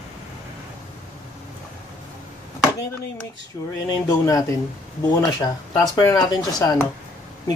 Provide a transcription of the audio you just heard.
Pag ganito na yung mixture, yan na yung dough natin. Buo na siya. Transfer na natin siya sa ano,